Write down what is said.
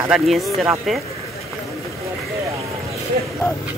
দাদা নিয়ে এসছে রাতে।